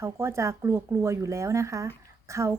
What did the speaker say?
เขาก็จะกลัวๆอยู่แล้วนะคะ เขา